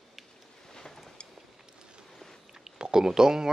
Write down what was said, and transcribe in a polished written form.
볶음 우동.